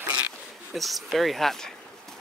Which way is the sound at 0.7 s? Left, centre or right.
Centre.